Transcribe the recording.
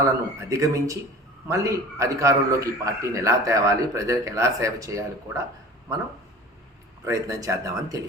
అధిగమించి మళ్ళీ అధికారంలోకి ఈ పార్టీని ఎలా తేవాలి, ప్రజలకు ఎలా సేవ చేయాలి కూడా మనం ప్రయత్నం చేద్దామని తెలియదు.